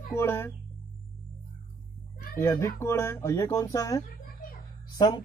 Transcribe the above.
कोण है, ये अधिक कोण है, और ये कौन सा है, सम।